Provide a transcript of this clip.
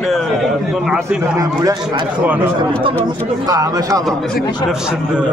نظن عطينا ما شاء الله. نفس.